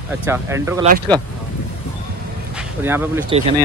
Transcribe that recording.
अच्छा, एंट्रो का लास्ट का। और यहाँ पे पुलिस स्टेशन है।